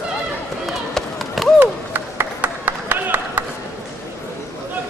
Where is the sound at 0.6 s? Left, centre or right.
Centre.